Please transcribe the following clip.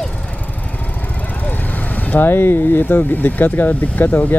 भाई ये तो दिक्कत हो गया।